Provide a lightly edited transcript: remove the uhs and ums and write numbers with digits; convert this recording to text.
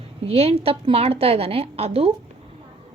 ಏನು ತಪ್ಪು ಮಾಡ್ತಾ ಇದ್ದಾನೆ ಅದು.